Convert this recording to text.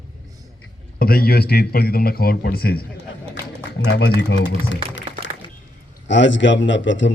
થઈ ગયો સ્ટેજ પરથી તમને ખબર પડશે જ અને આ બાજુ ખબર પડશે. આ જ ગામના પ્રથમ.